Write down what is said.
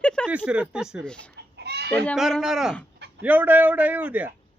तिसरं तिसरं पण करणारा एवढं एवढं येऊ द्या.